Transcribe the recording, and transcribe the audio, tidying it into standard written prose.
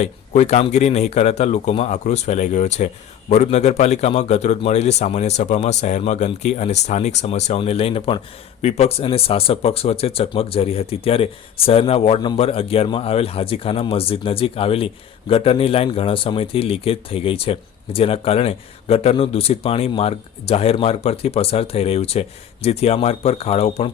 કોઈ કામગીરી નહીં કરાતા લોકોમાં આક્રોશ ફેલાઈ ગયો છે. ભરૂચ નગરપાલિકામાં ગતરોજ મળેલી સામાન્ય સભામાં શહેરમાં ગંદકી અને સ્થાનિક સમસ્યાઓને લઈને પણ વિપક્ષ અને શાસક પક્ષ વચ્ચે ચકમક જરી હતી. ત્યારે શહેરના વોર્ડ નંબર 11માં આવેલ હાજીખાના મસ્જિદ નજીક આવેલી ગટરની લાઇન ઘણા સમયથી લીકેજ થઈ ગઈ છે, જેના કારણે ગટરનું દૂષિત પાણી જાહેર માર્ગ પરથી પસાર થઈ રહ્યું છે, જેથી આ માર્ગ પર ખાડાઓ પણ.